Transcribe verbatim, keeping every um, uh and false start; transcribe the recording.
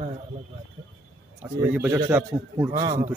अलग बात है। अच्छा, ये बजट से आप पूर्ण हाँ, संतुष्ट।